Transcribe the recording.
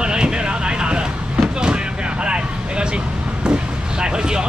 而已，没有人要拿一拿了。好来，没关系。来，回去哦。